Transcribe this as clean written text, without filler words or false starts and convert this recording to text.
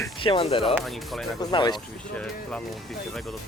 Siemandero. Kochani, kolejna godzina Poznałeś. oczywiście planu zdjęciowego.